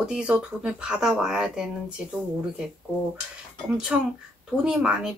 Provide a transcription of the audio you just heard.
어디서 돈을 받아와야 되는지도 모르겠고 엄청 돈이 많이